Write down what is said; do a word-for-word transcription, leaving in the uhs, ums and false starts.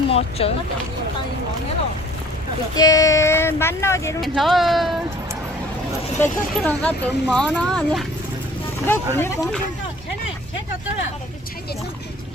Một chữ. Chị bán nó chị luôn thôi. Bây giờ cái nó tự mò nó nha. Đây cũng như cũng.